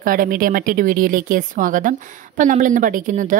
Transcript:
അക്കാഡമിയുടെ മറ്റൊരു വീഡിയോയിലേക്ക് സ്വാഗതം. അപ്പോൾ നമ്മളിന്ന് പഠിക്കുന്നത്